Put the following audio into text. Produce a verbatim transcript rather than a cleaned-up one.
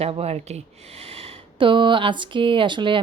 যাবো আর কি। তো আজকে আসলে।